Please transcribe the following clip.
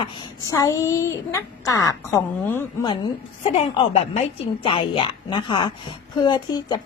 ใช้หน้ากากของเหมือนแสดงออกแบบไม่จริงใจอะนะคะ เพื่อที่จะ